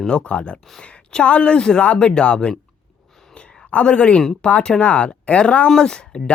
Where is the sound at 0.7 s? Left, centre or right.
Centre.